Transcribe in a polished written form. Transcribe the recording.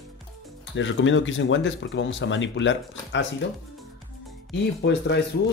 Les recomiendo que usen guantes porque vamos a manipular ácido. Y pues trae sus